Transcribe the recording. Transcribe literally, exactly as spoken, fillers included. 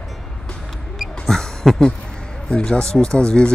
A gente assusta às vezes.